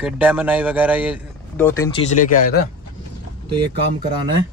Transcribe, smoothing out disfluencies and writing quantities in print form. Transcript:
डेमनाई वगैरह ये 2-3 चीज़ लेके आया था, तो ये काम कराना है।